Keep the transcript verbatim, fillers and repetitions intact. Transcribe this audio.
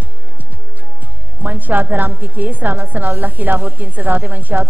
मंशियात बरामदगी केस, राना सनाउल्लाह की लाहौर की इंसदाद मंशियात।